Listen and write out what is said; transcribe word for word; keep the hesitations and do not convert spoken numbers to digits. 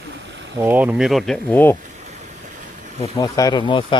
โอ้หนูมีรถเยอะโอ้ รถมอไซค์รถมอไซ